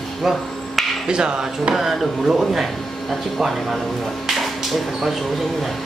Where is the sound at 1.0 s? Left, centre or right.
Right.